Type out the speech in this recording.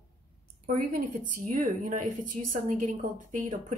Or even if it's you, you know, if it's you suddenly getting cold feet or